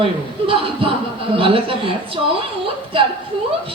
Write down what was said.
বাহ বাহ বাহ, ভালো লাগছে আপনার? চমৎকার, খুব।